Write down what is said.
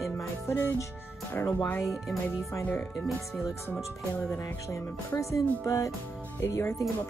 In my footage. I don't know why in my viewfinder it makes me look so much paler than I actually am in person, but if you are thinking about